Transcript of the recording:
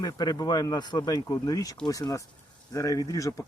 Ми перебиваємо на слабеньку однорічку. Ось у нас зараз я відріжу.